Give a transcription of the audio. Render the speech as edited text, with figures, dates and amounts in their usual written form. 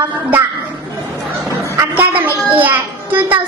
Of the academic year.